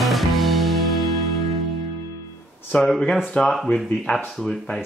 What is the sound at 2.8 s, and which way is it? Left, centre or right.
Speech, centre.